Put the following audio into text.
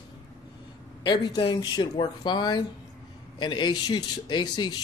Everything should work fine, and the AC